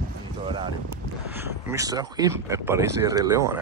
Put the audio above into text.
Finito l'orario. Vista da qui è palese il Re Leone.